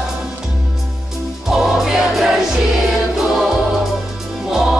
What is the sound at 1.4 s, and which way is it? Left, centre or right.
Music, centre.